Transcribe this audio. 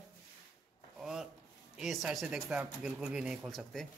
और इस साइड से देखते हैं आप बिल्कुल भी नहीं खोल सकते।